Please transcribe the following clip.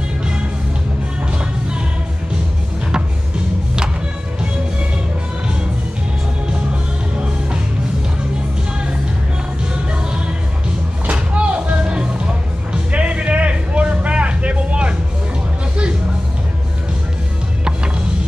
David Ed, quarter pass, table one.